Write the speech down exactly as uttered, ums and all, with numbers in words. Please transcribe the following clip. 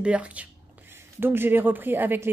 Berk. Donc je l'ai repris avec les